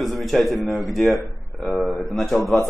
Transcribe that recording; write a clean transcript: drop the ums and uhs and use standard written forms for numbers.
Замечательную, где это начало 20